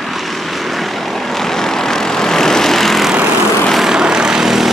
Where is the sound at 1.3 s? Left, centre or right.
Centre.